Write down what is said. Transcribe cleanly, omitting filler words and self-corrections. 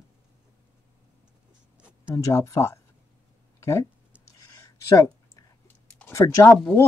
and job 5. Okay? So for job 1,